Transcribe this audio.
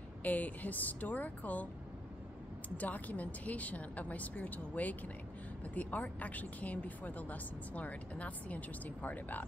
A historical documentation of my spiritual awakening, but the art actually came before the lessons learned, and that's the interesting part about it.